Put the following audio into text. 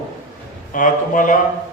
तुम्हाला.